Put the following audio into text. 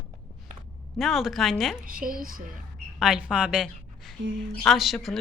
Ne aldık anne? Şey. Alfabe. Ahşapın.